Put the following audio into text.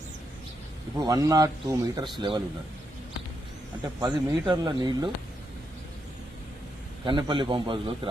ఇప్పుడు 102 metres level ఉన్నది. అంటే 10 మీటర్ల నీళ్లు కన్నెపల్లి పంప్ హౌస్లోకి.